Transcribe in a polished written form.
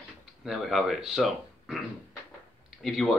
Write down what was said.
There we have it. So, if you watch